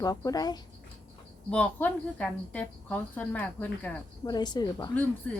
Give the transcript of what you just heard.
บอกผู้ใด บอกคนคือกัน แต่เขาส่วนมากเพิ่นก็ บ่ได้ซื้อบ่ ลืมซื้อ